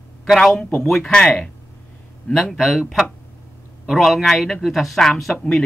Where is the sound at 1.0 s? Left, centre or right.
Centre.